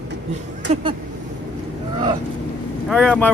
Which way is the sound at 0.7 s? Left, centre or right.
Right.